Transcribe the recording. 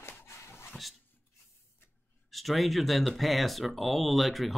Stranger than the past are all-electric